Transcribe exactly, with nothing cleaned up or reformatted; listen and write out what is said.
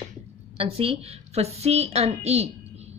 And see, for C and E.